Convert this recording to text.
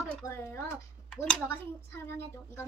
먹을 거예요. 뭔지 너가 설명해줘. 이건.